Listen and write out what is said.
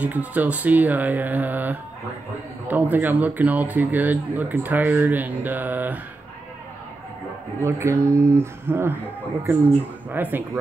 You can still see I don't think I'm looking all too good, looking tired and looking, I think,